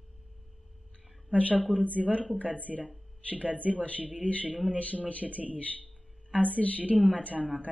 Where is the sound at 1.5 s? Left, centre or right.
Right.